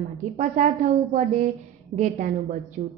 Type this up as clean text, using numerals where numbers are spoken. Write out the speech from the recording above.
માંથી પસાર થવું પડે. ઘેટાનું બચ્ચું.